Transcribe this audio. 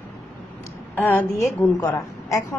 দিয়ে গুণ করা। এখন।